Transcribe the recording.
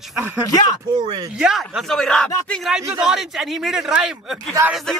Yeah. Porridge. Yeah. That's how he raps. Nothing rhymes with orange, and he made it rhyme. That is the